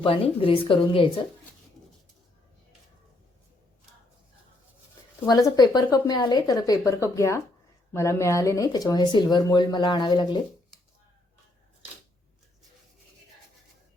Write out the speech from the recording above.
तुपाने Greece करून घ्यायचं. तुम्हाला जर पेपर कप मिळाले तर पेपर कप घ्या, मला मिळाले नाही त्याच्यामुळे सिल्वर मोल्ड मला आणावे लागले.